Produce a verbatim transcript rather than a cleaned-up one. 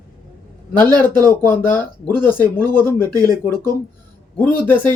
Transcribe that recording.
நல்ல இடத்துல உட்கார்ந்தா குரு தசை முழுவதும் வெற்றிகளை கொடுக்கும். குரு தசை.